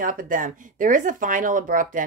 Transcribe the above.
up at them. There is a final abrupt end.